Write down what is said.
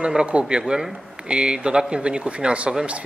Roku ubiegłym i dodatnim wyniku finansowym.